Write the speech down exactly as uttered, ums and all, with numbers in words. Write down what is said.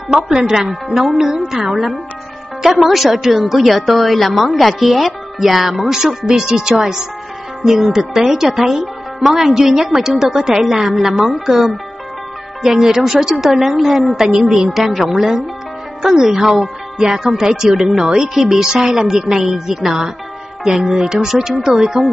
Bốc lên rằng nấu nướng thạo lắm. Các món sở trường của vợ tôi là món gà Kiev và món súp Vichyssoise. Nhưng thực tế cho thấy, món ăn duy nhất mà chúng tôi có thể làm là món cơm. Vài người trong số chúng tôi lớn lên tại những điền trang rộng lớn, có người hầu và không thể chịu đựng nổi khi bị sai làm việc này việc nọ. Vài người trong số chúng tôi không.